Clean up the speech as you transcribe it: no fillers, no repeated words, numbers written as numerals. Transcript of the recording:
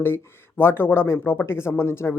వాటిలో కూడా మేము ప్రాపర్టీకి సంబంధించిన.